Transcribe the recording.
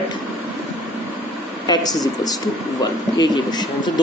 X is equals to 1। एक ही question हमसे।